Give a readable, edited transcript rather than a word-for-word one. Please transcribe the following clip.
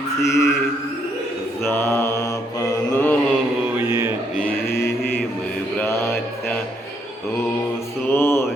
Запануєм і ми, браття, у.